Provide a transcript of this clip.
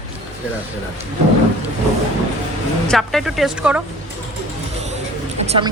সেরা সেরা। চাপটা একটু টেস্ট করো। আচ্ছা, আমি।